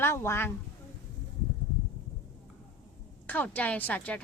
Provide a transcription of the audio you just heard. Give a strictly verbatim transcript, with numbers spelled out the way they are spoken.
ละวาง เข้าใจสัจ